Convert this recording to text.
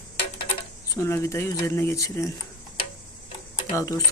Sonra vidayı üzerine geçirin. Daha doğrusu.